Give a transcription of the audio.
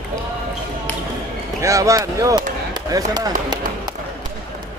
Ya, Ban, yuk. Ayo sana.